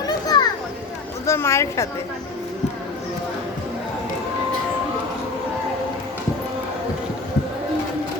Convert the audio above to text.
তোর মায়ের সাথে।